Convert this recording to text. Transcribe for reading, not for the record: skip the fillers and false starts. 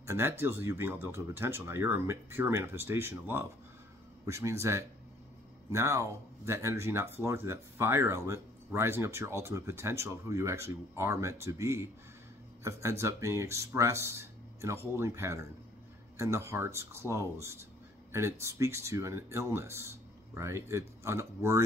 And that deals with you being the ultimate potential. Now you're a pure manifestation of love, which means that now that energy not flowing through that fire element, rising up to your ultimate potential of who you actually are meant to be, ends up being expressed in a holding pattern, and the heart's closed, and it speaks to an illness, right? It unworthy.